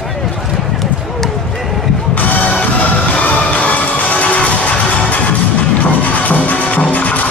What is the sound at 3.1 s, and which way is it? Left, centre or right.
Music, left.